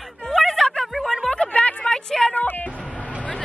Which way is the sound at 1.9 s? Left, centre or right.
Centre.